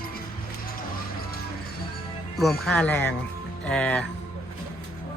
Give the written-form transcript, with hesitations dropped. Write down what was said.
รวมค่าแรง แอร์